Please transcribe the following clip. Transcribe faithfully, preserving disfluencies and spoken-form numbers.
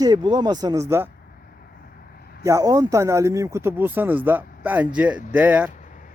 Şey bulamasanız da ya on tane alüminyum kutu bulsanız da bence değer.